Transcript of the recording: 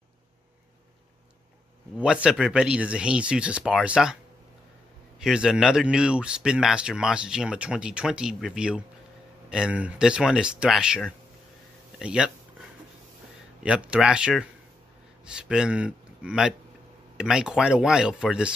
What's up, everybody? This is Jesus Esparza. Here's another new Spin Master Monster Jam of 2020 review, and this one is Thrasher. Yep, Thrasher. It's been quite a while for this